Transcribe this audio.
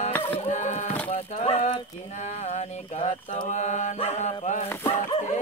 Dakkhiṇā padakkhiṇāni katvāna labhantatthe.